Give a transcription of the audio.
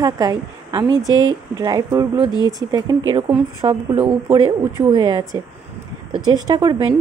থাকায় আমি যেই ড্রাই ফ্রুটগুলো দিয়েছি দেখেন কীরকম সবগুলো উপরে উঁচু হয়ে আছে। তো চেষ্টা করবেন।